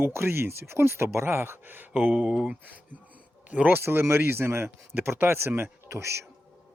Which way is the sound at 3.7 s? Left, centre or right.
Right.